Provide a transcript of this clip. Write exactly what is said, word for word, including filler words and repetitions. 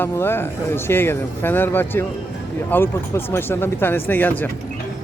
İstanbul'a e, şeye geleceğim. Fenerbahçe Avrupa Kupası maçlarından bir tanesine geleceğim.